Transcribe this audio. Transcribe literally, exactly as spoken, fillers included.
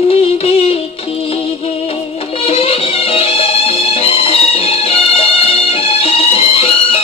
देखी है।